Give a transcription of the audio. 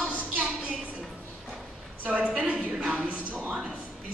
Skeptics. And so it's been a year now, and he's still on us. He's